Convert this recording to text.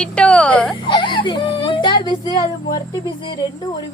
முட்டா பிசு, அது மொரட்டு பிசு, ரெண்டும் ஒரு.